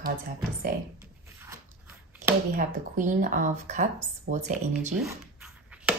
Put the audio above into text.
Cards have to say. Okay, we have the Queen of Cups, water energy.